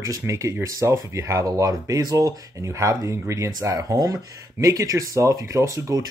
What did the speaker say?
Just make it yourself if you have a lot of basil and you have the ingredients at home. Make it yourself. You could also go to